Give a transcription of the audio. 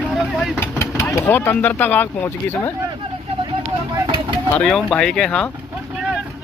बहुत अंदर तक आग पहुंच गई इसमें। हरिओम भाई के यहाँ।